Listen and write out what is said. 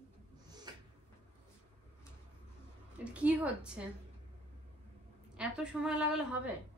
এটা কি হচ্ছে? এত সময় লাগালে হবে?